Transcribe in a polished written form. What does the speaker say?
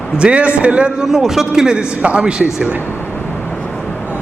যে ছেলের জন্য ওষুধ কিনে দিচ্ছিল আমি সেই ছেলে।